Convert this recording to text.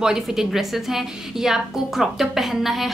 Body fitted dresses हैं या आपको क्रॉप टॉप पहनना है।